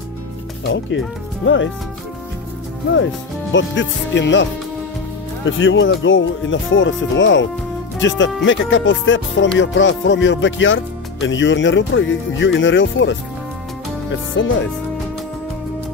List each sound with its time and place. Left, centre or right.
0.7 s speech: left
3.5 s speech: left
14.3 s speech: left